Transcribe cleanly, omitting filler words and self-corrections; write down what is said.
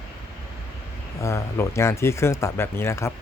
โหลดงานที่เครื่องตัดแบบนี้นะครับ